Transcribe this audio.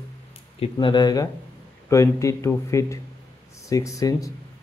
कितना रहेगा, 22 feet 6 inch.